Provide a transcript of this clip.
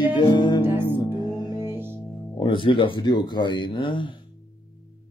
Dass du mich. Und es gilt auch für die Ukraine.